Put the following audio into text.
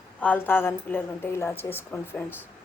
పాలు తాగని పిల్లలు ఉంటే ఇలా చేసుకోండి ఫ్రెండ్స్.